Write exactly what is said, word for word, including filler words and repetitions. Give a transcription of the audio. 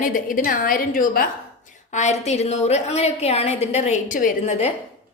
ഇത്. ഇതിന് ആയിരം രൂപ, ആയിരത്തി ഇരുന്നൂറ് അങ്ങനെയൊക്കെയാണ് ഇതിന്റെ റേറ്റ് വരുന്നത്.